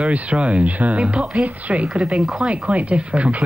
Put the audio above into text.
Very strange. Yeah. I mean, pop history could have been quite, quite different.